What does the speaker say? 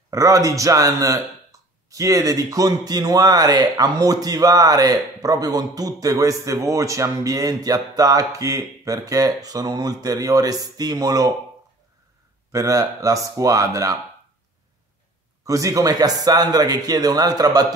Rodijan chiede di continuare a motivare proprio con tutte queste voci, ambienti, attacchi, perché sono un ulteriore stimolo per la squadra. Così come Cassandra che chiede un'altra battuta.